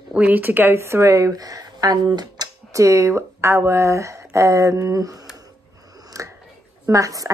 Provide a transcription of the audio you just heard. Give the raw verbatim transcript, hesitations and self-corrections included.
We need to go through and do our um, maths.